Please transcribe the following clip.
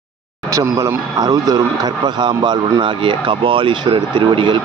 சிற்றம்பலம் அருள் தரும் கற்பகாம்பாள் உடனாகிய கபாலீஸ்வரர் திருவடிகள்.